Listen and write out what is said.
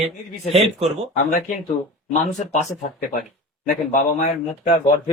Help করব। আমরা কিন্তু মানুষের পাশে থাকতে পারি। দেখেন বাবা মায়ের মুখটা গর্বে।